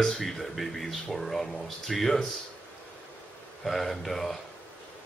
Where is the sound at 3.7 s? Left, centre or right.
Centre.